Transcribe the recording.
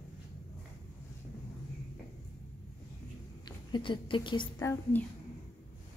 Это такие ставни.